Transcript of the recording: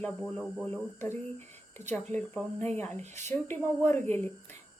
बोलवू बोलवू तरी ती चॉकलेट पाहून नाही आली. शेवटी मग वर गेले.